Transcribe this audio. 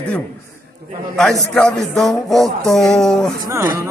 A escravidão voltou. Não.